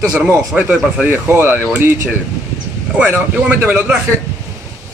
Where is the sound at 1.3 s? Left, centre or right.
Right.